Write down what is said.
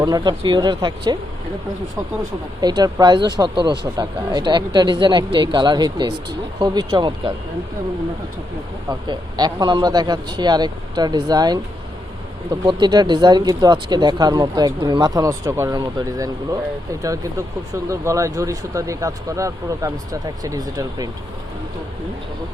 ওড়নাটা পিওরের থাকছে। এটা প্রাইস 1700 টাকা। এটার প্রাইসও 1700 টাকা। এটা একটা ডিজাইন, একটাই colour, hit list, খুবই চমৎকার। প্যান্টটা এবং ওড়নাটা হচ্ছে আপনার। ওকে, এখন আমরা দেখাচ্ছি আরেকটা ডিজাইন। তো প্রতিটা ডিজাইন কিন্তু আজকে দেখার মতো, একদমই মাথা নষ্ট করার মতো ডিজাইনগুলো। এটাও কিন্তু খুব সুন্দর, গলায় জরি সুতা দিয়ে কাজ করা, আর পুরো কামিজটা থাকছে digital print. Digital print.